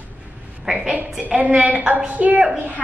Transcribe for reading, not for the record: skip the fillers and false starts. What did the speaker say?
Perfect. And then up here we